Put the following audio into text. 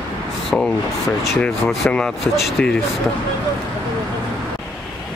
Солнце через 18400.